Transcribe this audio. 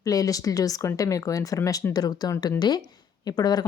ప్లేలిస్టులు చూసుకుంటే మీకు ఇన్ఫర్మేషన్ దొరుకుతూ ఉంటుంది. ఇప్పటివరకు.